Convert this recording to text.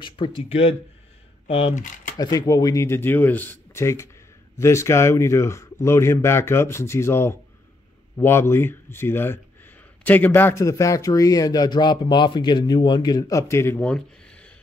Pretty good. I think what we need to do is take this guy. We need to load him back up since he's all wobbly. You see that? Take him back to the factory and drop him off and get a new one, get an updated one.